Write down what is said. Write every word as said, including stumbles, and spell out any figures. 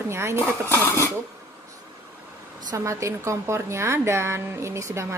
Ini tetap saya tutup. Saya matiin kompornya dan ini sudah matang.